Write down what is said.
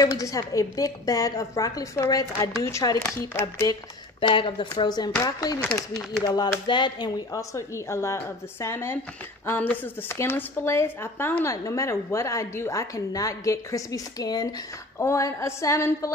We just have a big bag of broccoli florets. I do try to keep a big bag of the frozen broccoli because we eat a lot of that, and we also eat a lot of the salmon. This is the skinless fillets. I found that no matter what I do, I cannot get crispy skin on a salmon fillet.